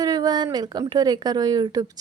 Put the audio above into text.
Everyone, welcome to Rekha YouTube.